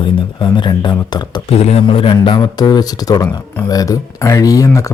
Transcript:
പറയുന്നത്. അതാണ് രണ്ടാമത്തെ അർത്ഥം. ഇതിൽ നമ്മൾ രണ്ടാമത്തെ വെച്ചിട്ട് തുടങ്ങാം. അതായത് അഴി എന്നൊക്കെ.